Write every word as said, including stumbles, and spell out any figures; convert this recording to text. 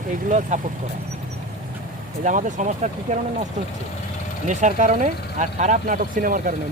এগুলো সাপোর্ট করা। এই যে আমাদের সমাজটা কী কারণে নষ্ট হচ্ছে? নেশার কারণে আর খারাপ নাটক সিনেমার কারণে।